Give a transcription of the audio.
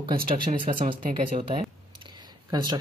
Construction इसका समझते हैं कैसे होता है। कंस्ट्रक्शन।